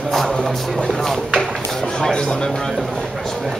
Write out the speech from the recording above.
The memorandum.